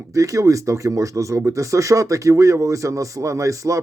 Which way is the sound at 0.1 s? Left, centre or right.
Right.